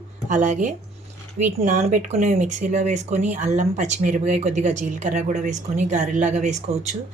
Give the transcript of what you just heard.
అలాగే వీటిని నానబెట్టుకుని మిక్సీలో వేసుకొని అల్లం, పచ్చిమిరపకాయ, కొద్దిగా జీలకర్ర కూడా వేసుకొని గారెల్లాగా వేసుకోవచ్చు.